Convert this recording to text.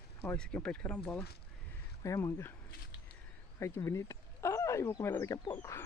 Ó, esse aqui é um pé de carambola. Olha a manga. Olha que bonita. Ai, vou comer ela daqui a pouco.